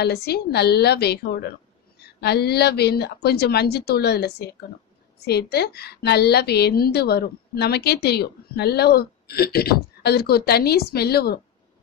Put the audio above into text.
அலசி நல்லா வேக விடணும். நல்லா வெந்து கொஞ்சம் மஞ்சத்தூள் அதில் சேர்க்கணும். சேர்த்து நல்லா வெந்து வரும். நமக்கே தெரியும், நல்லா அதற்கு ஒரு தனி ஸ்மெல்லு வரும்.